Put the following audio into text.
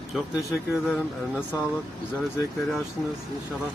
Çok teşekkür ederim. Eline sağlık. Güzel özellikleri açtınız. İnşallah.